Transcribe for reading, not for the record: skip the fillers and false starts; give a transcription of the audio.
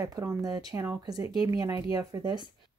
I put on the channel because it gave me an idea for this.